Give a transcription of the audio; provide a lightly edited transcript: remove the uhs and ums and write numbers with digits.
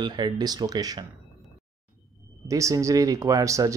Head dislocation. This injury requires surgical.